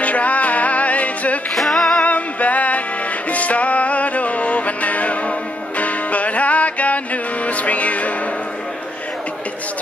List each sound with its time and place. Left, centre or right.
0.0 s music: left
1.5 s music: centre
2.0 s music: left